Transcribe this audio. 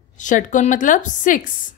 षटकोन मतलब 6।